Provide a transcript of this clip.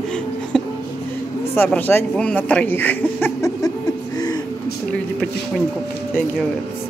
Соображать будем на троих. Люди потихоньку подтягиваются.